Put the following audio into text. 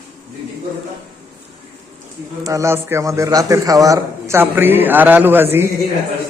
তাহলে আজকে আমাদের রাতের খাবার চাপড়ি আর আলু ভাজি।